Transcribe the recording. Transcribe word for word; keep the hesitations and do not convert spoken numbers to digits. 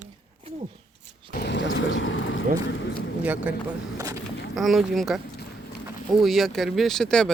Сейчас. Якорь. А ну, Дімка. Ой, якорь, більше тебе.